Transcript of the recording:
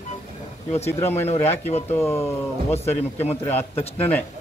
ಇವತ್ತು ಸಿದ್ದರಾಮಯ್ಯನವ್ರು ಯಾಕೆ ಇವತ್ತು ಹೋದ ಸರಿ ಮುಖ್ಯಮಂತ್ರಿ ಆದ ತಕ್ಷಣವೇ.